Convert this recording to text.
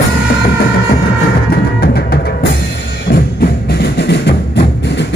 (no speech)